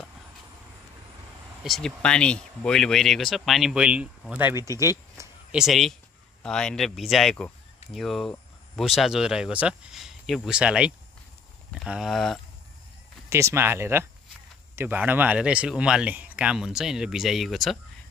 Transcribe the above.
यसरी पानी बोइल भइरहेको छ। पानी बोइल हुँदा बित्तिकै यसरी यहाँनिर भिजाएको यो भुसा जो रहेको छ, यो भुसालाई त्यसमा हालेर, त्यो भाँडोमा हालेर यसरी उमाल्ने काम हुन्छ। यहाँनिर भिजाइएको छ।